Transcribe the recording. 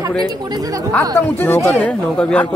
নৌকাতে নৌকা বিহার।